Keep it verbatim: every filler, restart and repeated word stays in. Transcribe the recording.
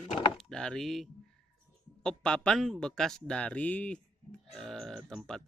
Dari oh, papan bekas dari eh, tempat.